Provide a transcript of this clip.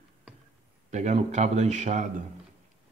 Pegar no cabo da enxada.